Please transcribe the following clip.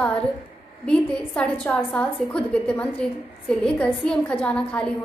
बीते 4.5 साल से खुद वित्त मंत्री से लेकर सीएम खजाना खाली।